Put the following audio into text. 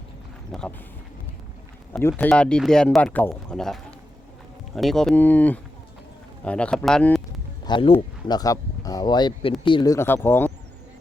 นะครับ อยุธยาดินแดนบ้านเก่านะครับ อันนี้ก็เป็น นะครับร้านถ่ายรูปนะครับไว้เป็นที่ระลึกนะครับของ